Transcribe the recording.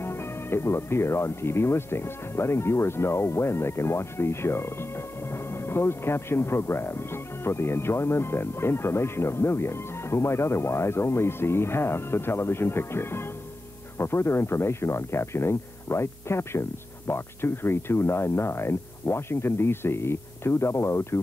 It will appear on TV listings, letting viewers know when they can watch these shows. Closed caption programs for the enjoyment and information of millions who might otherwise only see half the television picture. For further information on captioning, write Captions, Box 23299, Washington, D.C. 20024.